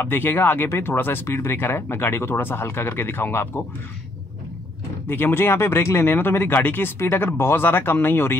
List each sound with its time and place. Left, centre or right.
0.0 s speech: left
5.0 s speech: left
5.8 s speech: left
6.0 s speech: left